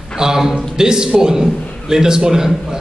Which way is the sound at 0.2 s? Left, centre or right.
Centre.